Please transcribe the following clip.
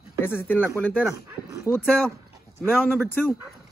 Este sí tiene la cola entera. Full tail, male number 2.